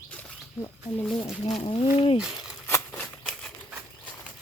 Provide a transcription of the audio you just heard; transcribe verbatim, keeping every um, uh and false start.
เลาะไปเรื่อยๆพี่น้องเอ้ย